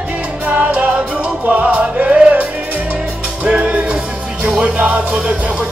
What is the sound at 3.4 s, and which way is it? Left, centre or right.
Music, right.